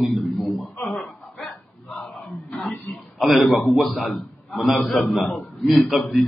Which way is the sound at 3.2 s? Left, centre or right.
Centre.